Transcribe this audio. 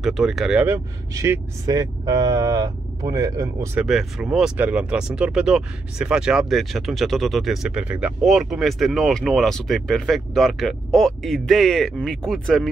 Jucătorii care avem și se pune în USB frumos, care l-am tras în torpedo și se face update și atunci tot este perfect. Dar oricum este 99% e perfect, doar că o idee micuță,